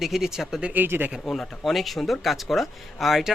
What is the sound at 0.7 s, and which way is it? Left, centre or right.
Speech, right.